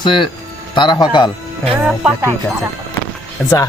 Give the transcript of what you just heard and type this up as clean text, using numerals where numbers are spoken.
তারা পাকাল। হ্যাঁ, ঠিক আছে, যা।